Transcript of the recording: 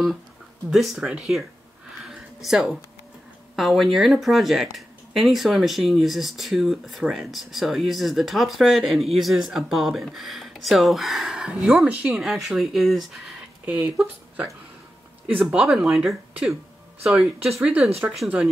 This thread here. So when you're in a project, any sewing machine uses two threads. So it uses the top thread and it uses a bobbin. So your machine actually is a, whoops, sorry, is a bobbin winder too. So just read the instructions on